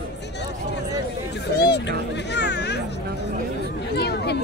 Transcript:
You can.